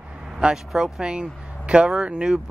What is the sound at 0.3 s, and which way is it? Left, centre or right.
Speech, centre.